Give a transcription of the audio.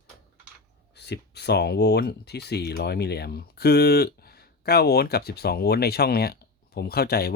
12 โวลต์ที่ 400 มิลลิแอมป์คือ 9 โวลต์กับ 12 โวลต์ในช่องเนี้ย ผมเข้าใจ